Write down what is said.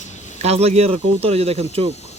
Kajla gear কবুতর, এই যে দেখেন চোখ।